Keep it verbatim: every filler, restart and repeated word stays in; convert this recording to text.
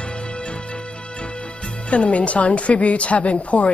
In the meantime, tributes have been pouring.